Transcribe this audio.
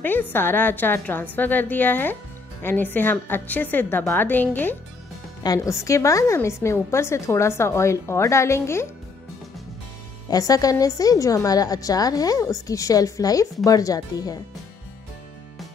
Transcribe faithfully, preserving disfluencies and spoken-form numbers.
पे सारा अचार ट्रांसफ़र कर दिया है एंड इसे हम अच्छे से दबा देंगे एंड उसके बाद हम इसमें ऊपर से थोड़ा सा ऑयल और डालेंगे। ऐसा करने से जो हमारा अचार है उसकी शेल्फ लाइफ बढ़ जाती है।